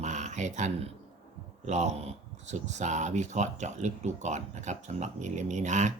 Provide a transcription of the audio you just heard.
มาให้ท่าน ลองศึกษาวิเคราะห์เจาะลึกดูก่อนนะครับสำหรับมีเล่มนี้นะ